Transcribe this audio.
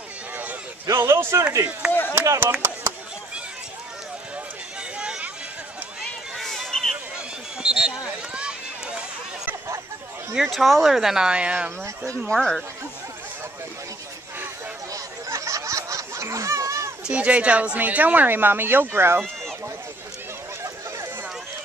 Go a little sooner, D. You got it, Bobby. You're taller than I am. That didn't work. TJ tells me, don't worry, Mommy, you'll grow.